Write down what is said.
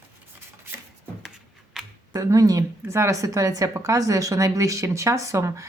Ну ні, зараз ситуація показує, що найближчим часом.